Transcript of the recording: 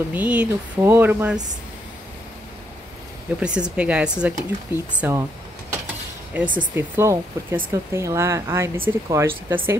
Alumínio, formas. Eu preciso pegar essas aqui de pizza, ó. Essas Teflon, porque as que eu tenho lá, ai, misericórdia, tá sempre.